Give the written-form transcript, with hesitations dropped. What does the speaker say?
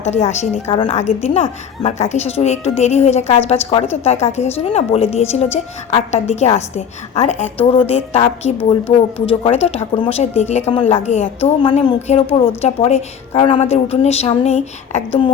তাড়াতাড়ি আসেনি, কারণ আগের দিন না আমার কাকি শাশুড়ি একটু দেরি হয়ে যায় কাজ বাজ করে তো, তাই কাকি শাশুড়ি না বলে দিয়েছিল যে 8টার দিকে আসতে। আর এত রোদের তাপ কি বলবো, পুজো করে তো ঠাকুরমশাই দেখলে কেমন লাগে, এত মানে মুখের ওপর রোদটা পড়ে, কারণ আমাদের উঠোনের সামনেই একদম।